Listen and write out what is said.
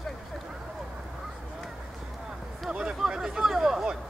Володя, хай ти не Володь.